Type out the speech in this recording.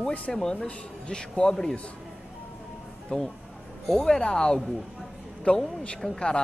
2 semanas descobre isso. Então, ou era algo tão escancarado.